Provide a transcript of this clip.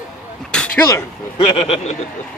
Killer.